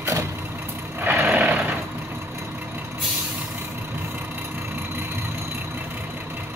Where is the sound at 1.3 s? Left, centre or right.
Right.